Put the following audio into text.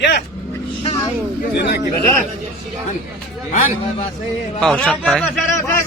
पाहू शकताय.